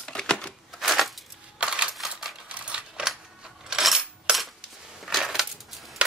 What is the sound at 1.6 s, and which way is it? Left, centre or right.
Typing, centre.